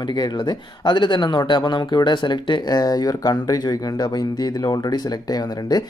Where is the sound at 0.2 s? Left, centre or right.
Left.